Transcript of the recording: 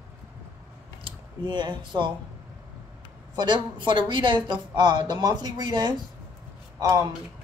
Yeah, so for the readings, the monthly readings,